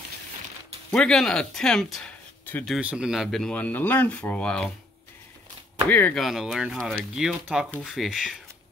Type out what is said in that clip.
We're gonna attempt to do something I've been wanting to learn for a while. We're gonna learn how to Gyotaku fish.